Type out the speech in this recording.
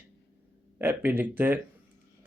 Hep birlikte.